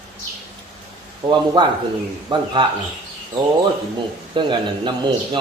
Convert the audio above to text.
เพราะว่าหมู่บ้านขึ้นบ้านพระนะโอ้ยขี้มูกตั้งแต่นั้นน้ำมูกย้